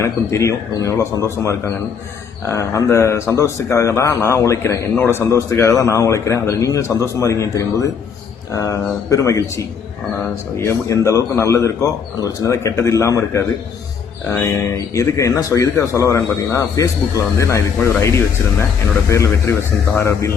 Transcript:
எனக்கும் தெரியும் இவங்க எவ்வளோ சந்தோஷமாக இருக்காங்கன்னு. அந்த சந்தோஷத்துக்காக தான் நான் உழைக்கிறேன், என்னோட சந்தோஷத்துக்காக தான் நான் உழைக்கிறேன். அதில் நீங்களும் சந்தோஷமாக இருக்கீங்கன்னு தெரியும்போது பெருமகிழ்ச்சி. எந்த அளவுக்கு நல்லது இருக்கோ அங்கே ஒரு சின்னதாக கெட்டது இல்லாமல் இருக்காது. எதுக்கு சொல்ல வரேன்னு பார்த்தீங்கன்னா, ஃபேஸ்புக்கில் வந்து நான் இதுக்கு முன்னாடி ஒரு ஐடி வச்சுருந்தேன். என்னோட பேரில் வெற்றி வசந்த் ஆர் அப்படின்னு.